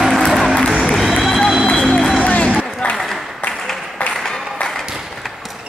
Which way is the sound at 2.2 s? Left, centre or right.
Left.